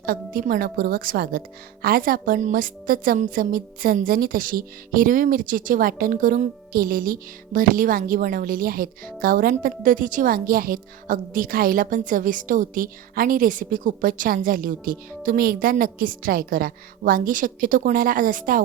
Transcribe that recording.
अगदी मनपूर्वक स्वागत. आज आपण मस्त चमचमीत झणझणीत अशी हिरवी मिरचीचे वाटण करून केलेली भरली वांगी बनवलेली आहेत. गावरान पद्धतीची वांगी आहेत, अगदी खायला पण चविष्ट होती आणि रेसिपी खूपच छान झाली होती. तुम्ही एकदा नक्कीच ट्राय करा. वांगी शक्यतो कोणाला जास्त